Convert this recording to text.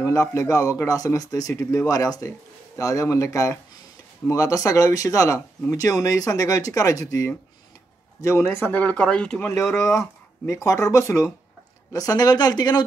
म्हणलं आपल्या गावाकडं असं नसतं, सिटीत लय वाऱ्या असते. त्या म्हणलं काय मग आता सगळा विषय झाला. मग जेवणही संध्याकाळची करायची होती. जेवणही संध्याकाळी करायची होती म्हणल्यावर मी क्वार्टर बसलो. संध्याकाळी चालते का नव्हती.